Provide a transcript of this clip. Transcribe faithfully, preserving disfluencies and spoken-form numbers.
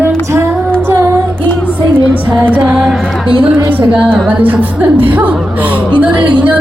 찾아 인생을 찾아. 네, 이 노래를 제가 만든 작품인데요. 이 노래를 이 년.